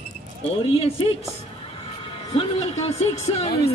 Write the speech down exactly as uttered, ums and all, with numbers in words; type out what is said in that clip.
और ये सिक्स, खनवल का सिक्सर।